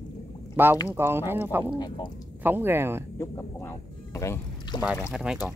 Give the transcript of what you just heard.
Ba bốn con thấy nó phóng ra mà. Chút cặp con nào. Nó bay ra hết mấy con.